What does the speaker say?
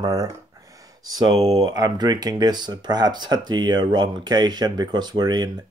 So I'm drinking this perhaps at the wrong occasion because we're in